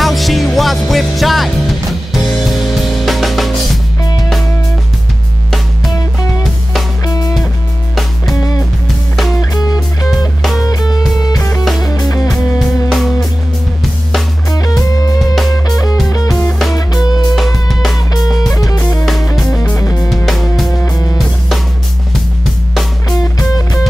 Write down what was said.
She was with child.